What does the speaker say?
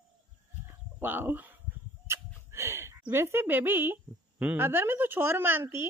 Wow. वैसे baby, अगर मैं कुछ और मानती।